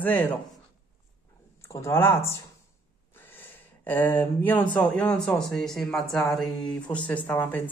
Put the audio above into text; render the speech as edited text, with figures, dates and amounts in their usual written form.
Contro la Lazio. Io non so se Mazzarri forse stava pensando.